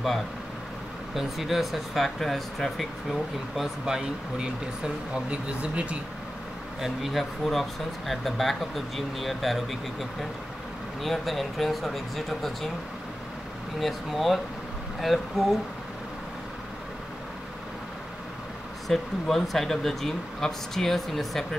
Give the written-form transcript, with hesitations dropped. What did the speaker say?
Bar. Consider such factors as traffic flow, impulse buying, orientation, oblique visibility. And we have four options: at the back of the gym near the aerobic equipment, near the entrance or exit of the gym, in a small alcove set to one side of the gym, upstairs in a separate